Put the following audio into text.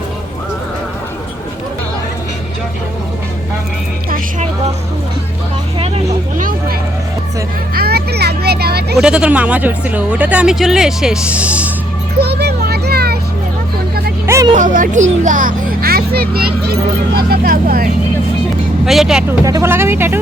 কাঁসার গহনা, কাঁসার আবার গহনাও হয়। আমার তো লাগবে এটা, আমার তো। ওটা তো তোর মামা চড়ছিল, ওটাতে আমি চললে শেষ। খুবই মজা আসবে। বা ফোন কভার কিনবা, কভার কিনবা আসে দেখি কত কভার। ওই যে ট্যাটু, ট্যাটু লাগাবি, ট্যাটু।